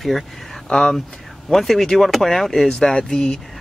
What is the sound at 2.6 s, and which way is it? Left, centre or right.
Speech, left.